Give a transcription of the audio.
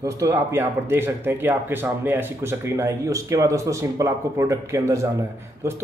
दोस्तों आप यहाँ पर देख सकते हैं कि आपके सामने ऐसी कुछ स्क्रीन आएगी। उसके बाद दोस्तों सिंपल आपको प्रोडक्ट के अंदर जाना है। दोस्तों।